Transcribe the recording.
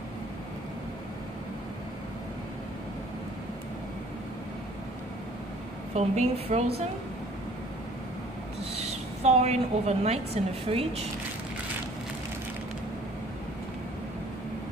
From being frozen to thawing overnight in the fridge.